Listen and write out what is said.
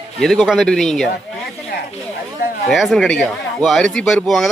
எதுக்கு உட்காந்துட்டு இருக்கீங்க? ரேஷன் கடைக்கா? ஓ, அரிசி பருப்பு வாங்க.